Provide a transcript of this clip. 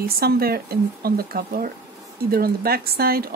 Somewhere on the cover, either on the back side.